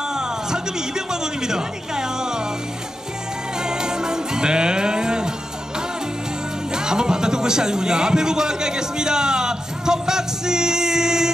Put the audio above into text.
상금이 200만 원입니다. 그러니까요. 네. 한번 받았던 것이 아니군요. 앞에 보고 함께 하겠습니다. 컵박스.